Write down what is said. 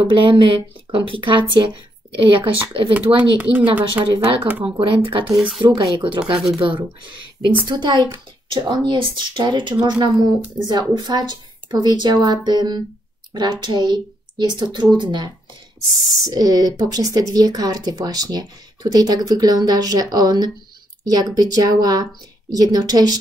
Problemy, komplikacje, jakaś ewentualnie inna Wasza rywalka, konkurentka, to jest druga jego droga wyboru. Więc tutaj, czy on jest szczery, czy można mu zaufać, powiedziałabym raczej jest to trudne. Poprzez te dwie karty właśnie. Tutaj tak wygląda, że on jakby działa jednocześnie.